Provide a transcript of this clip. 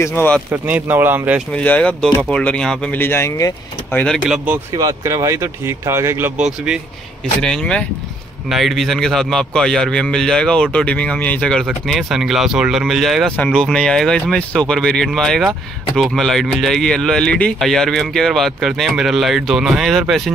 इसमें बात करते हैं, इतना बड़ा आर्मरेस्ट मिल जाएगा, दो कप होल्डर यहाँ पे मिल ही जाएंगे। और इधर ग्लव बॉक्स की बात करें भाई तो ठीक ठाक है ग्लव बॉक्स भी इस रेंज में। नाइट विजन के साथ में आपको IRVM मिल जाएगा, ऑटो डिमिंग हम यहीं से कर सकते हैं, sun glass holder मिल जाएगा, सनरूफ नहीं आएगा इसमें, इससे ऊपर वेरिएंट में आएगा। रूफ में लाइट मिल जाएगी yellow LED। IRVM की अगर बात करते हैं, मिरर लाइट दोनों हैं इधर।